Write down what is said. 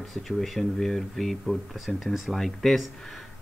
Situation where we put a sentence like this.